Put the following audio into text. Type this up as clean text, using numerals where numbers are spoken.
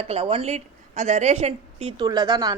Only அந்த ration tea தூளில் தான் நான்.